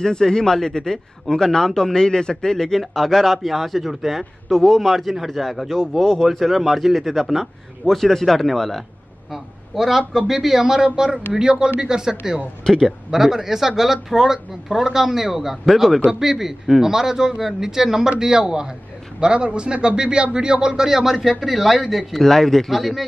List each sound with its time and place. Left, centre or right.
0.0 s a man's voice: centre
6.2 s a man's voice: centre